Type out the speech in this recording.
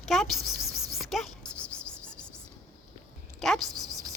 Gel pis pis pis pis gel. Pis, pis, pis, pis, pis. Gel pis pis pis.